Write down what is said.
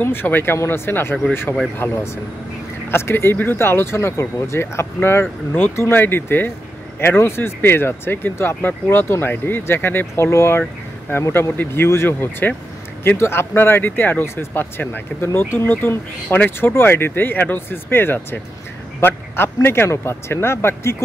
সবাই কেমন আছেন? আশা করি সবাই ভালো আছেন। আজকের এই ভিডিওতে আলোচনা করব যে আপনার নতুন আইডিতে অ্যাডনসিস পেয়ে যাচ্ছে, কিন্তু আপনার পুরাতন আইডি যেখানে ফলোয়ার মোটামুটি ভিউজও হচ্ছে, কিন্তু আপনার আইডিতে অ্যাডনসিস পাচ্ছেন না, কিন্তু নতুন নতুন অনেক ছোট আইডিতেই অ্যাডনসিস পেয়ে যাচ্ছে, বাট আপনি কেন পাচ্ছেন না বা কী?